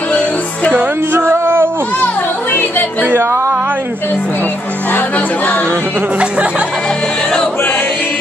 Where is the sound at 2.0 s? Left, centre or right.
Left.